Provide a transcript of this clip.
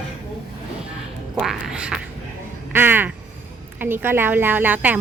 กว่าค่ะ อันนี้ก็แล้วแต่